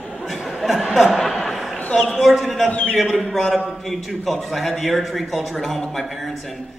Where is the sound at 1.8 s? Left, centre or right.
Left.